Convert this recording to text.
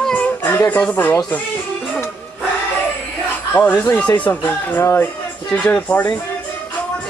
Let me get a close up of Rosa. Oh, this is when you say something. You know, like, did you enjoy the party?